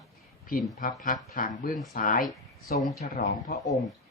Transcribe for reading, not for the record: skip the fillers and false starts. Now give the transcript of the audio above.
ผินพระพักตร์ทางเบื้องซ้าย ทรงฉลองพระองค์